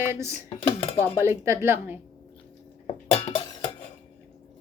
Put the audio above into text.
Babaligtad lang eh.